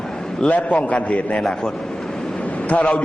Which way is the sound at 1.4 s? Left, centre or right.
Centre.